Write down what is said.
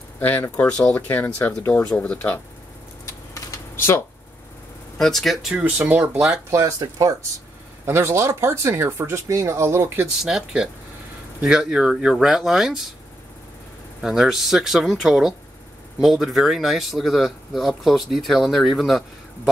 And of course, all the cannons have the doors over the top. So, let's get to some more black plastic parts. And there's a lot of parts in here for just being a little kid's snap kit. You got your Ratlines, and there's 6 of them total. Molded very nice. Look at the up-close detail in there. Even the